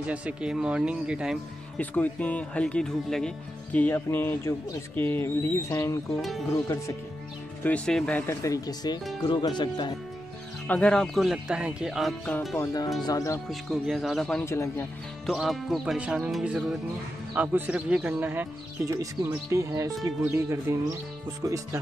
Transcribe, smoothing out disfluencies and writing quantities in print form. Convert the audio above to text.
जैसे कि मॉर्निंग के टाइम इसको इतनी हल्की धूप लगे कि अपने जो इसके लीव्स हैं इनको ग्रो कर सके, तो इससे बेहतर तरीके से ग्रो कर सकता है। अगर आपको लगता है कि आपका पौधा ज़्यादा खुश्क हो गया, ज़्यादा पानी चला गया, तो आपको परेशान होने की ज़रूरत नहीं है। आपको सिर्फ ये करना है कि जो इसकी मिट्टी है उसकी गोडी कर देनी है, उसको इस तरह।